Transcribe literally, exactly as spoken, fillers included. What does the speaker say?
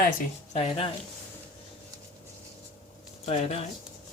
ได้สิ ใส่ได้ ใส่ได้